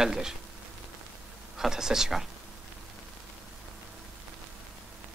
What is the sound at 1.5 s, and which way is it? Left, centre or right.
Speech, centre.